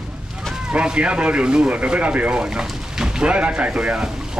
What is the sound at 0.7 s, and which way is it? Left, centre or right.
Speech, right.